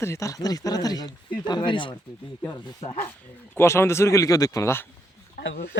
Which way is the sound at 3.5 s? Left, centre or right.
Left.